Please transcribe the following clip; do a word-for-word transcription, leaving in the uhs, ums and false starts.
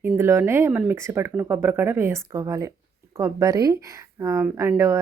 ఇందులోనే మనం మిక్సీ పట్టుకున్న కొబ్బరి కూడా వేసుకోవాలి. కొబ్బరి అండ్.